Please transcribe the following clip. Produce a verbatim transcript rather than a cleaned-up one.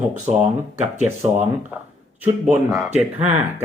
หกสองกับเจ็ดสอง ชุดบน เจ็ดห้า